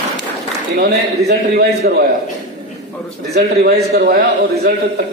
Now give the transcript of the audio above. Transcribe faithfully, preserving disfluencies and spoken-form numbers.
इन्होंने result revise करवाया, result revise करवाया और रिजल्ट।